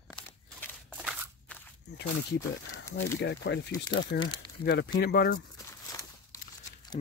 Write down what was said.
I'm trying to keep it light. We got quite a few stuff here. We got a peanut butter.